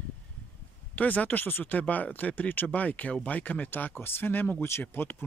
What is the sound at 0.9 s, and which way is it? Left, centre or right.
Speech, left.